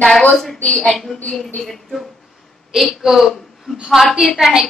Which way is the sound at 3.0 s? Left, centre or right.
Centre.